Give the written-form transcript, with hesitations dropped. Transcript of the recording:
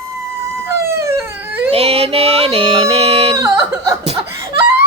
Tenenenen.